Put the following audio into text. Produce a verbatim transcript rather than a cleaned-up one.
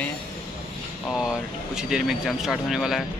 और कुछ ही देर में एग्ज़ाम स्टार्ट होने वाला है।